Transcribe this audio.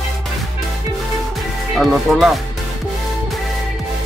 Al otro lado.